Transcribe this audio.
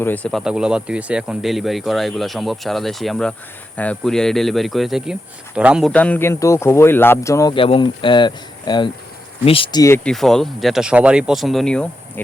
হয়েছে, পাতাগুলো বাড়তি হয়েছে। এখন ডেলিভারি করা এগুলো সম্ভব, সারা দেশে আমরা কুরিয়ারে ডেলিভারি করে থাকি। তো রামবুটান কিন্তু খুবই লাভজনক এবং মিষ্টি একটি ফল, যেটা সবারই পছন্দনীয়।